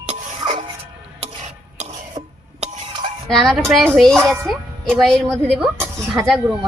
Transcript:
রান্নাটা প্রায় হয়েই গেছে। এবার এর মধ্যে দেব ভাজা গুঁড়ো।